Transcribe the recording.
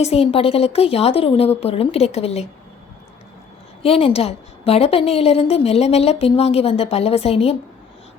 புலிகேசியின் படைகளுக்கு யாதொரு உணவுப் பொருளும் கிடைக்கவில்லை. ஏனென்றால் வடபெண்ணையிலிருந்து மெல்ல மெல்ல பின்வாங்கி வந்த பல்லவ சைனியம்